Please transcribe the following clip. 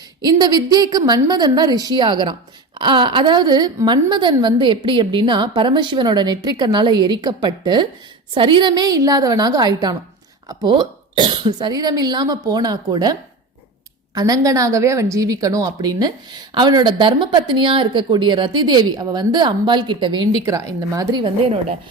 இந்த வித்யைக்கு மன்மதன் தான் ரிஷி ஆகிறான். அதாவது மன்மதன் வந்து எப்படி அப்படின்னா பரமசிவனோட நெற்றிக்கண்ணால எரிக்கப்பட்டு சரீரமே இல்லாதவனாக ஆயிட்டானாம். அப்போ சரீரம் இல்லாம போனா கூட அனங்கனாகவே அவன் ஜீவிக்கணும் அப்படின்னு அவனோட தர்ம பத்னியா இருக்கக்கூடிய ரதி தேவி அவ வந்து அம்பாள் கிட்ட வேண்டிக்கிறா. இந்த மாதிரி வந்து என்னோட